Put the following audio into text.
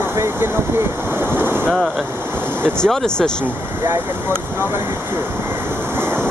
Okay. No, it's your decision. Yeah, I can go snorkeling with you.